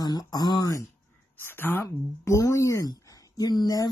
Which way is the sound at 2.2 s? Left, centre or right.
Left.